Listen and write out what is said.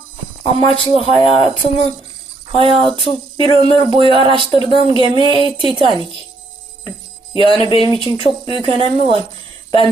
Amaçlı hayatım bir ömür boyu araştırdığım gemi Titanic. Yani benim için çok büyük önemi var. Ben